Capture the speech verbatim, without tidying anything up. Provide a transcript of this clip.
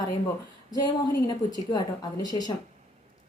പറയുമ്പോൾ ജയമോഹൻ ഇങ്ങനെ പുച്ഛിക്കുക കേട്ടോ. അതിനുശേഷം.